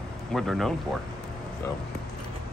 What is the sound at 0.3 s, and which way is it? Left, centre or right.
Speech, centre.